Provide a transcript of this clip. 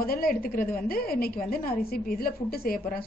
முதல்ல எடுத்துக்கிறது வந்து இன்றைக்கி வந்து நான் ரெசிபி இதில் புட்டு செய்ய போகிறேன்.